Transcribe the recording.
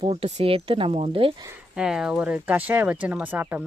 போட்டு சேர்த்து நம்ம வந்து ஒரு கஷாயம் வச்சு நம்ம சாப்பிட்டோம்னா.